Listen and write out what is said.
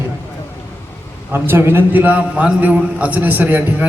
आमच्या विनंतीला मान देऊन आचने सर या ठिकाणी.